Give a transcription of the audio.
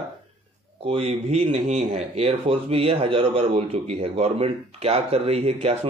कोई भी नहीं है। एयरफोर्स भी ये हजारों बार बोल चुकी है। गवर्नमेंट क्या कर रही है, क्या सुन।